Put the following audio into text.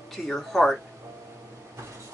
to your heart.